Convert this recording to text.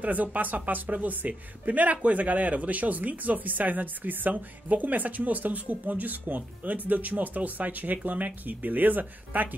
Trazer o passo a passo para você. Primeira coisa, galera, eu vou deixar os links oficiais na descrição. Vou começar te mostrando os cupons de desconto antes de eu te mostrar o site Reclame Aqui, beleza? Tá aqui.